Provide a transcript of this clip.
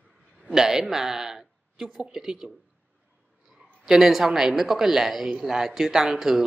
để mà chúc phúc cho thí chủ. Cho nên sau này mới có cái lệ là chư tăng thường.